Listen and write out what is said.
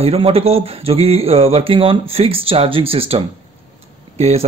Hero MotoCorp जो कि working on fix charging system के।